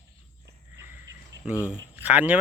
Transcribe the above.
นี่คันใช่ไหม